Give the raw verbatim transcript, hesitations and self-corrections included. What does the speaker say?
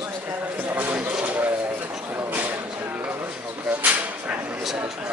Estem parlant d'una inversió de l'escola de milió d'euros en el que només s'ha.